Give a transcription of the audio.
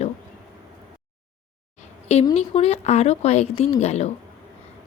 এমনি করে আরও কয়েকদিন গেল।